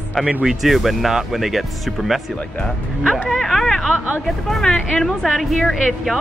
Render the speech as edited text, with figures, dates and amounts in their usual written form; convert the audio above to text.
I mean, we do, but not when they get super messy like that. Yeah. Okay, all right, I'll get the farm animals out of here. If you all